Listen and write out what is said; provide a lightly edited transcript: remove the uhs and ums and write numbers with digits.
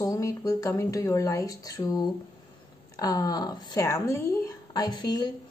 Soulmate will come into your life through family, I feel.